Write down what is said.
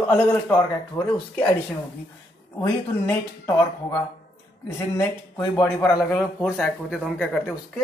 अलग अलग torque act हो रहे हैं उसकी एडिशन होगी, वही तो नेट टॉर्क होगा। जैसे नेट कोई बॉडी पर अलग अलग फोर्स एक्ट होते हैं तो हम क्या करते हैं, उसके।